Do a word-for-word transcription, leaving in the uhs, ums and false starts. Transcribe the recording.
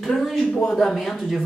Transbordamento de